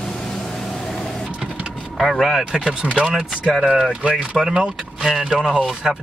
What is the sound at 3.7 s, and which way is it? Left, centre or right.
Speech, centre.